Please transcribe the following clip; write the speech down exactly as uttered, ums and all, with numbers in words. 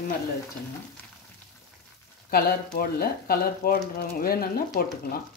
சிம்மரில் வச்சிடணும். கலர் போடல, கலர் போடுறவங்க வேணும்னா போட்டுக்கலாம்.